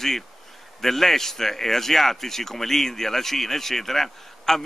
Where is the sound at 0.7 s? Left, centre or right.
Centre.